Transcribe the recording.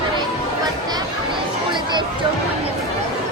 ഇവിടുത്തെ സ്കൂളിലത്തെ ഏറ്റവും കുഞ്ഞു.